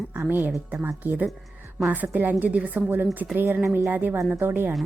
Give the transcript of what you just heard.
അമേയ വ്യക്തമാക്കിയത്. മാസത്തിൽ 5 ദിവസം പോലും ചിത്രീകരണമില്ലാതെ വന്നതോടെയാണ്.